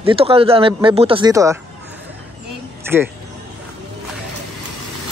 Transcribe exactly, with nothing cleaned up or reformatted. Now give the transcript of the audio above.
Dito ka, may, may butas dito ah. Sige.